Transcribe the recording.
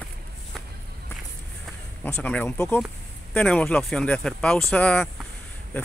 Vamos a cambiar un poco. Tenemos la opción de hacer pausa,